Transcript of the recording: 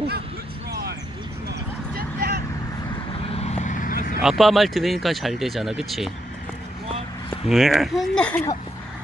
아빠 말 들으니까 잘 되잖아, 그치? 힘들어.